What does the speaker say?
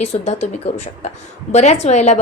सुद्धा तुम्ही करू शकता. बऱ्याच वेळेला.